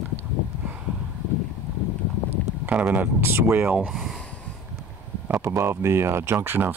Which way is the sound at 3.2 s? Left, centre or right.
Right.